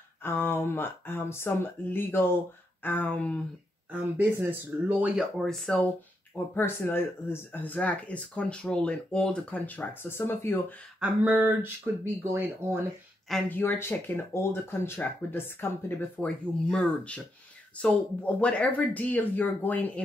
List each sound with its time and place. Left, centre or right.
0.2 s speech: left
4.4 s speech: right
5.4 s speech: centre
6.3 s speech: left
11.2 s speech: right
12.0 s speech: right
13.5 s speech: left
16.3 s speech: centre